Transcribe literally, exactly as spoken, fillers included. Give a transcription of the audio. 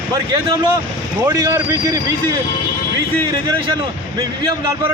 మరి కేంద్రంలో మోడీ గారు BC BC BC reservation మీ విఎం నలభై.